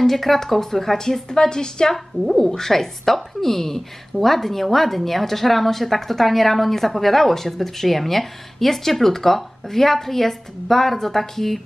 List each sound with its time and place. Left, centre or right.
0.0 s speech: centre
1.3 s a woman's voice: left; by 11.6 s centre